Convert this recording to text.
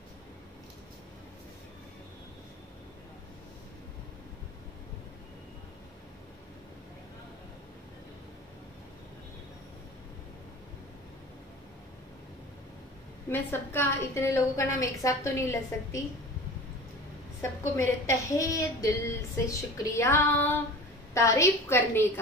मैं सबका, इतने लोगों का नाम एक साथ तो नहीं ले सकती। सबको मेरे तहे दिल से शुक्रिया तारीफ करने का।